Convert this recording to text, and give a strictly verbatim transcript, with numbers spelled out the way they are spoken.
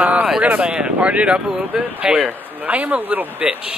Uh, we're gonna yes, I am. Party it up a little bit. Hey, Where? I am a little bitch.